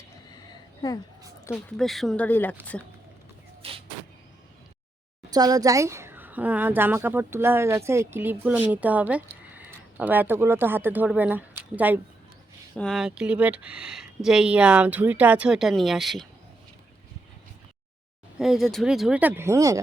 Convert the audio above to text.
হ্যাঁ, তো বেশ সুন্দরই লাগছে। চলো যাই, জামা কাপড় তোলা হয়ে গেছে, এই ক্লিপগুলো নিতে হবে। আবার এতগুলো তো হাতে ধরবে না। যাই, ক্লিপের যেই ঝুড়িটা আছে ওইটা নিয়ে আসি। এই যে ঝুড়িটা ভেঙে গেছে।